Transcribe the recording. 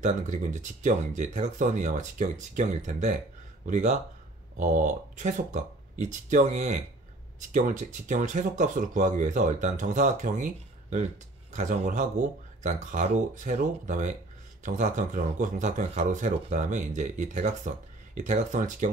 일단은 그리고 이제 직경, 이제 대각선이 아마 직경일 텐데 우리가 최소값, 이 직경을 최소값으로 구하기 위해서 일단 정사각형을 가정을 하고 일단 가로 세로, 그다음에 정사각형 그려놓고 정사각형의 가로 세로, 그다음에 이제 이 대각선을 직경.